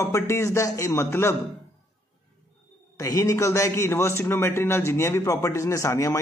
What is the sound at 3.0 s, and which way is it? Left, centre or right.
A man's voice, left.